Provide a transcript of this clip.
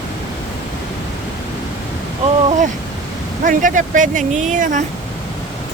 โอ้ย มันก็จะเป็นอย่างนี้นะคะ